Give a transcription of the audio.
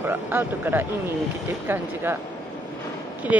ほら、アウトからインに抜けていく感じが綺麗。